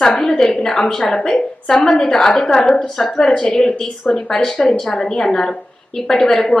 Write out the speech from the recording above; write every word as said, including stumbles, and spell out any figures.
సభ్యులు తెలిపిన అంశాలపై సంబంధిత అధికారులు సత్వర చర్యలు తీసుకొని పరిష్కరించాలని అన్నారు. ఇప్పటి వరకు.